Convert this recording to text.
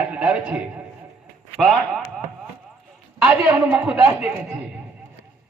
લડાવે છે, પણ આજે એમનું મુખ ઉદાસ દેખાય છે.